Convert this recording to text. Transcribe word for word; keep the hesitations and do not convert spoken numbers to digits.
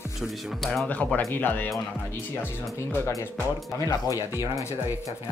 Chulísima. Vale, os dejo por aquí la de, bueno, la Yeezy, la Season cinco de Cali Sport. También la polla, tío, una camiseta que es que al final.